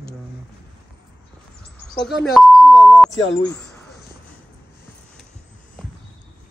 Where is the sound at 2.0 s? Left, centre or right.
Centre.